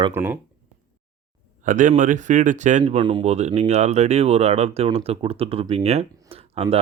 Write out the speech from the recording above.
பழக்கணும். அதே மாதிரி feed change பண்ணும்போது நீங்கள் ஆல்ரெடி ஒரு அடர் தீவனத்தை கொடுத்துட்ருப்பீங்க. அந்த